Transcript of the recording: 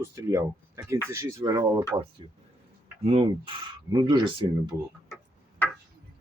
Стріляв. А кінь C6 вигравало партію. Ну, дуже сильно було.